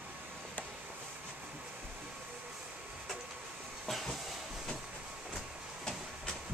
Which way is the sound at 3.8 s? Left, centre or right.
Centre.